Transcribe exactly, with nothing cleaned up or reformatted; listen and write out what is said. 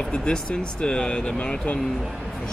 The distance, the, the marathon.